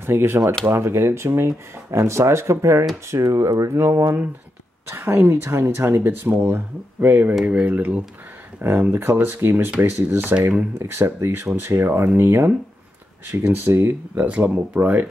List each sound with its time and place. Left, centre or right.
0.0 s speech: right
0.7 s speech: right
3.1 s speech: right
5.3 s speech: right
8.6 s speech: right
11.1 s speech: right
13.3 s speech: right
14.1 s speech: right
14.8 s speech: right